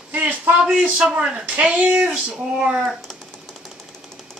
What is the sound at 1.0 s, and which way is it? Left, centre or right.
Speech, centre.